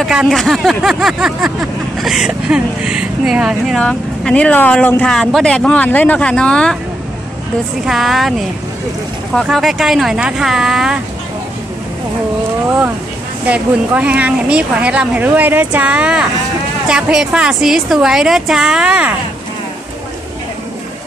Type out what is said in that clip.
กันค่ะ นี่ค่ะพี่น้อง อันนี้รอลงทานบ่แดดบ่ฮ้อนเลยเนาะค่ะเนาะ ดูสิคะนี่ ขอเข้าใกล้ๆหน่อยนะคะ โอ้โห ได้บุญก็ให้ฮั่งให้มี ขอให้ร่ำให้รวยด้วยจ้า จากเพจฟ้าสีสวยด้วยจ้า